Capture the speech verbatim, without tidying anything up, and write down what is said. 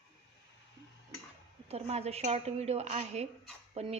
तर माझं short video आहे, पण मी.